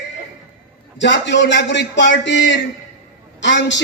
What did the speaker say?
জাতীয় নাগরিক পার্টির আংশিক।